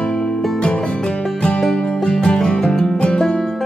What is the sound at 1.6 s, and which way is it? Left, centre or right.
Music, centre.